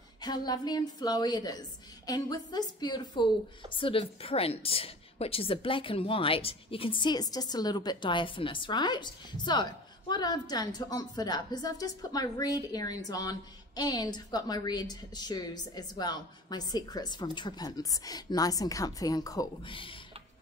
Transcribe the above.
How lovely and flowy it is. And with this beautiful sort of print, which is a black and white, you can see it's just a little bit diaphanous, right? So what I've done to oomph it up is I've just put my red earrings on and I've got my red shoes as well, my secrets from Trippins, nice and comfy and cool.